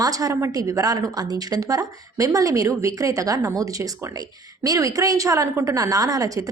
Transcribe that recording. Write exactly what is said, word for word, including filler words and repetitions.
సమాచారం వంటి వివరాలను అందించడం ద్వారా మిమ్మల్ని మీరు విక్రేతగా నమోదు చేసుకోండి. మీరు విక్రయించాలనుకుంటున్న నాణాల చిత్ర.